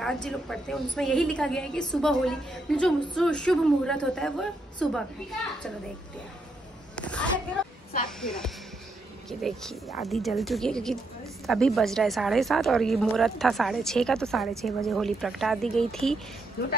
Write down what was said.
आज जी लोग पढ़ते हैं उसमें यही लिखा गया है कि सुबह होली जो शुभ मुहूर्त होता है वो सुबह का। चलो देखते हैं। ये देखिए आधी जल चुकी है क्योंकि अभी बज रहा है 7:30 और ये मुहूर्त था 6:30 का, तो 6:30 बजे होली प्रगटा दी गई थी।